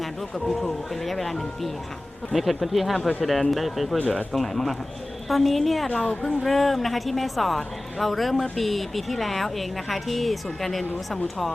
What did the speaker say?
งานร่วมกับคุณครูเป็นระยะเวลา1 ปีค่ะ ในเขตพื้นที่5อำเภอชายแดนได้ไปช่วยเหลือตรงไหนบ้างฮะ ตอนนี้เนี่ยเราเพิ่งเริ่มนะคะที่แม่สอดเราเริ่มเมื่อปีที่แล้วเองนะคะที่ศูนย์การเรียนรู้สมุทร.